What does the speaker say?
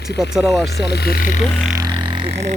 বাচ্চারাও আসছে অনেক দূর থেকে। এখানে।